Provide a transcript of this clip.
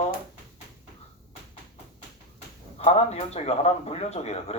하나는 연속이고 하나는 불연속이라 그래.